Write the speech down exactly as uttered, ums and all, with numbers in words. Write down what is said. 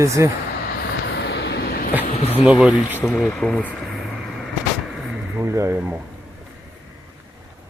В новорічному якомусь гуляємо.